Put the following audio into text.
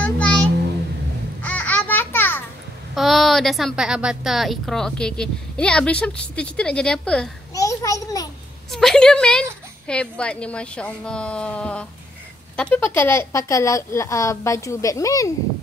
Sampai Avatar. Oh, dah sampai Avatar Iqra. Okey. Ini Abrisham cita-cita nak jadi apa? Jadi Spiderman. Spiderman? Hebatnya, Masya Allah. Tapi pakai baju Batman.